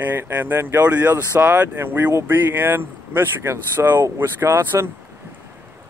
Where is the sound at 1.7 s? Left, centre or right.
Right.